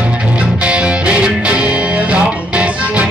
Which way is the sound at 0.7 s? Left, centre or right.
Right.